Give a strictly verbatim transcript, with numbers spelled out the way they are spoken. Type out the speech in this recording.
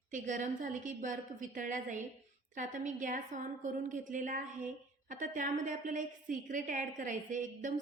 ते गरम झाले की बर्फ वितळला जाईल. तर आता मी गॅस ऑन करून घेतलेला आहे. आता त्यामध्ये आपल्याला एक सिक्रेट ॲड करायचं आहे, एकदम.